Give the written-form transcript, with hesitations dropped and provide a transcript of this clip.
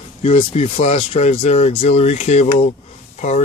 USB flash drives there, auxiliary cable, power.